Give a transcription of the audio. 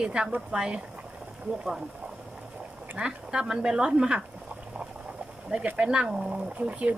ทางรถไฟ ดูก่อน นะถ้ามันไม่ร้อนมาก เราจะไปนั่งคิว